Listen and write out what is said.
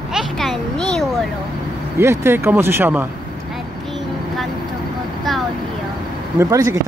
Es carnívoro. ¿Y este cómo se llama? El cantocotaulio. Me parece que está.